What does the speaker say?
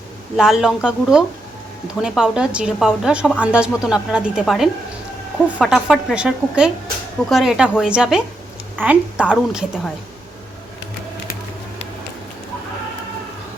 লাল লঙ্কা গুঁড়ো, ধনে পাউডার, জিরে পাউডার, সব আন্দাজ মতন আপনারা দিতে পারেন। খুব ফটাফট প্রেশার কুকারে এটা হয়ে যাবে অ্যান্ড দারুণ খেতে হয়।